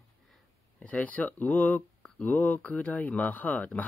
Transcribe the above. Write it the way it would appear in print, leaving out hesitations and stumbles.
最初は、ウォークライマハート。